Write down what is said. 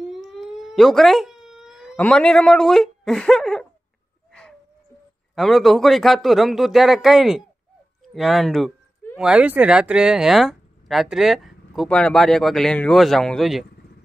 એવું કરાય? અમારે નહીં રમાડવું હોય? હમણાં તો હુકડી ખાતું રમતું ત્યારે કઈ નહીં. ગાંડું. હું આવીશ ને રાત્રે, હે રાત્રે કુપાને 12-1 વાગે લઈને રોજ આવું, જોજે.